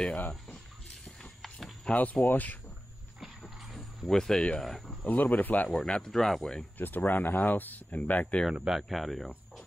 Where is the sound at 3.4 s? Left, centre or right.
Centre.